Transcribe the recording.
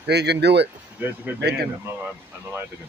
They can do it. It's a good band. I'm not.